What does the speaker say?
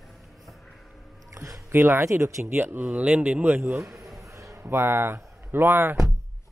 Ghế lái thì được chỉnh điện lên đến 10 hướng và loa.